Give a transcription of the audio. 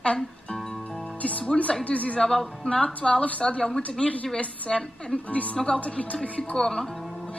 En het is woensdag, dus die zou wel na 12 zou die al moeten hier geweest zijn. En die is nog altijd niet teruggekomen.